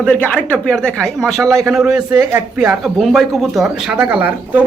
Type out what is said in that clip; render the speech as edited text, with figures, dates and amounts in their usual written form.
আপনাদেরকে আরেকটা পেয়ার দেখাই। মাশাআল্লাহ, এখানে রয়েছে এক পেয়ার বোম্বাই কবুতর, সাদা কালার। তো।